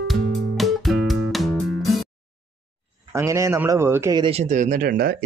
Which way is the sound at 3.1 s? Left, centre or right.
Centre.